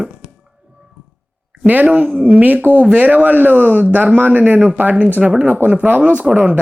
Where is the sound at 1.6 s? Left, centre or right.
Right.